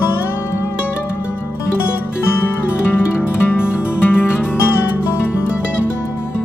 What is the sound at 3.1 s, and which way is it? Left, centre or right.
Music, left.